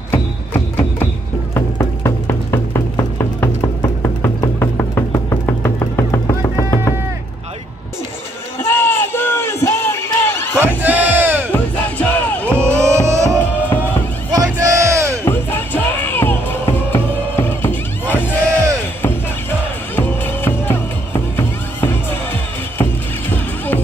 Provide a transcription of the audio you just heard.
하나, 둘, 셋, 넷! 파이팅! 문상철! 파이팅! 문상철! 파이팅!